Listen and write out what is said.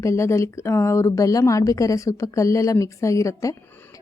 ಬೆಲ್ಲದಲ್ಲಿ ಅವರು ಬೆಲ್ಲ ಮಾಡಬೇಕಾದ್ರೆ ಸ್ವಲ್ಪ ಕಲ್ಲೆಲ್ಲ ಮಿಕ್ಸ್ ಆಗಿರುತ್ತೆ.